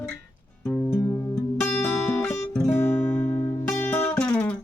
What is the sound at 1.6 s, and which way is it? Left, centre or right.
Music, left.